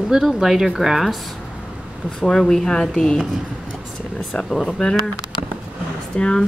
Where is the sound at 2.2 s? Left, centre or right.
Centre.